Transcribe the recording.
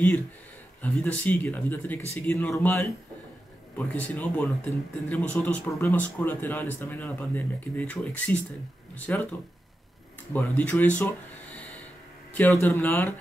La vida sigue, la vida tiene que seguir normal, porque si no, bueno, tendremos otros problemas colaterales también en la pandemia, que de hecho existen, ¿no es cierto? Bueno, dicho eso, quiero terminar.